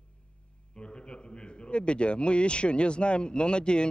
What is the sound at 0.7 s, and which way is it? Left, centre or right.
A man's voice, left.